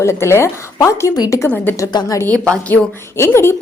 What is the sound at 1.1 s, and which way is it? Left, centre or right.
Speech, left.